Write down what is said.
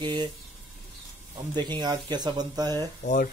हम देखेंगे आज कैसा बनता है। और।